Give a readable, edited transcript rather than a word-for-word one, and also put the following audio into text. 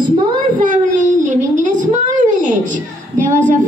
Small family living in a small village. There was a